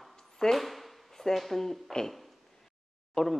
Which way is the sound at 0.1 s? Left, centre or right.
Centre.